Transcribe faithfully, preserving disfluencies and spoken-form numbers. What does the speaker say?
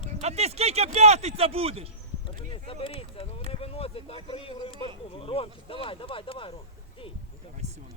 Та ти скільки п'ятиться будеш? Пацани, соберіться, ну вони виносять, там проігруємо борьбу. Ромчик, давай, давай, давай, Ром. Стій.